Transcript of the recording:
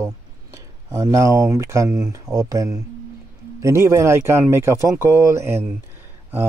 Now we can open, and even I can make a phone call and